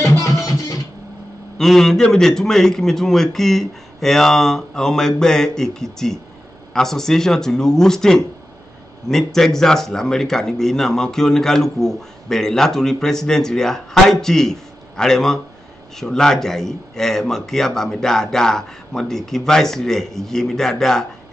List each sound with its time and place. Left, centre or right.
0.5 s music: left
1.6 s a man's voice: centre